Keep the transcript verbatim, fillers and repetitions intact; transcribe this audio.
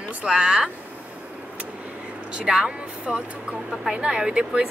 Vamos lá tirar uma foto com o Papai Noel e depois